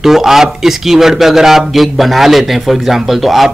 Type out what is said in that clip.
तो आप इस कीवर्ड पे अगर आप गिग बना लेते हैं फॉर एग्जांपल, तो आप